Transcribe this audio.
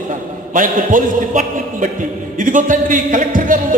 మా యొక్క పోలీస్ డిపార్ట్మెంట్ని బట్టి, ఇదిగో తండ్రి కలెక్టర్ గారిని.